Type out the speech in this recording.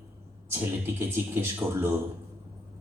ছেলেটিকে জিজ্ঞেস করল।